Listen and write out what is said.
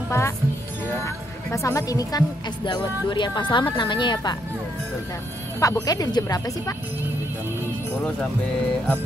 Pak. Ya. Pak Slamet, ini kan es dawet durian Pak Slamet namanya ya, Pak? Ya, betul. Pak, bukanya dari jam berapa sih, Pak? Dari jam 10 sampai.